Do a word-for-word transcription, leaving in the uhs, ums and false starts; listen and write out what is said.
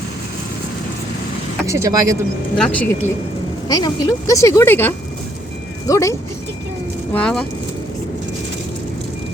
द्राक्षाच्या बागेतून द्राक्ष घेतली आहे ना पिलू? कसे, गोड आहे का? गोड आहे. वा वा.